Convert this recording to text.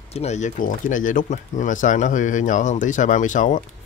Chiếc này dây cuộn, chiếc này dây đúc nè, nhưng mà size nó hơi hơi nhỏ hơn tí, size 36 á.